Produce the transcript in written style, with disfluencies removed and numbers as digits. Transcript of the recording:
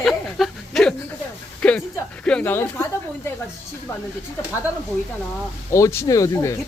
나 있는 그대로. 진짜 그냥 나가. 바다 보인다 해가지고 시집 왔는데 진짜 바다는 보이잖아. 친정이 어딘데?